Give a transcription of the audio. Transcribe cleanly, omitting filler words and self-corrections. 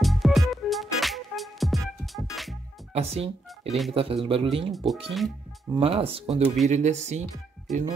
Assim, ele ainda tá fazendo barulhinho um pouquinho, mas quando eu viro ele assim, ele não